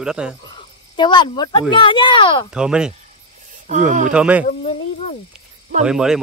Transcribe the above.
Đất này. Cho bạn một bất ngờ nhá. Thơm ấy. Ui, mùi thơm ấy. Mời mời.